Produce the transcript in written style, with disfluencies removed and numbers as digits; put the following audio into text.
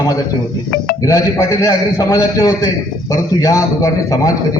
समाजाचे होते, भिलाजी पाटील हे आगरी समाजाचे होते, परंतु या दोघांनी समाज कधी.